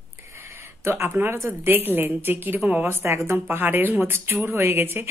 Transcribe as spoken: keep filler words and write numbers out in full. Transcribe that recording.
তো আপনারা তো দেখলেন যে কীরকম অবস্থা, একদম পাহাড়ের মতো চুর হয়ে গেছে।